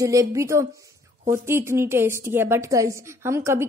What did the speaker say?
जलेबी तो होती इतनी टेस्टी है, बट गाइस हम कभी।